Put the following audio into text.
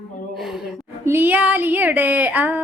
ലിയ, ലിയ എവിടെ? ആ.